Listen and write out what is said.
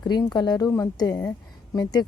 Green colour ಮತ್ತು ಮೆಂತ್ಯ.